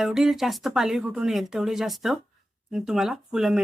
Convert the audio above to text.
एवढी जास्त पालवी फुटून येईल तेवढी जास्त तुम्हाला फुलं मिळणार.